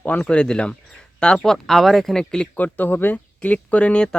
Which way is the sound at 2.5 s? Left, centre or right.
Left.